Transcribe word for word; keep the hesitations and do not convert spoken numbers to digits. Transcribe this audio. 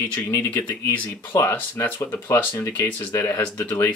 Feature, you need to get the Easy Plus, and that's what the plus indicates, is that it has the delay.